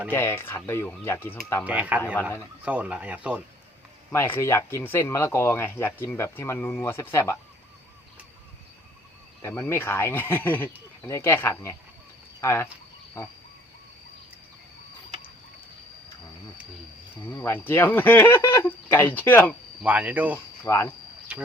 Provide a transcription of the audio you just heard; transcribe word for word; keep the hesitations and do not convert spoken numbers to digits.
แก้ขัดได้อยู่ผมอยากกินส้มตำมา แกคัด หลายวันแล้วเนี่ย โซนละอย่างโซน ไม่คืออยากกินเส้นมะละกอไงอยากกินแบบที่มันนัวๆแซ่บๆอ่ะแต่มันไม่ขายไง อันนี้แก้ขัดไงเอานะเอาอืมหวานเจี๊ยบ ไก่เชื่อม หวานจะดู หวาน